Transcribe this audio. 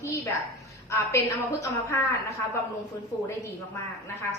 ที่แบบเป็นอัมพฤกษ์อัมพาตนะคะบำรุงฟื้นฟูได้ดีมากๆนะคะ